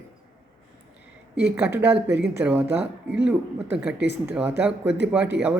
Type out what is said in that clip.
ఈ కట్టడాలు పెరిగిన తర్వాత, ఇల్లు మొత్తం కట్టేసిన తర్వాత కొద్దిపాటి.